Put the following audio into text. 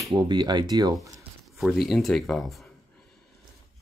will be ideal for the intake valve.